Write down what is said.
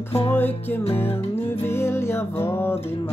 Pojke, men nu vill jag vara din.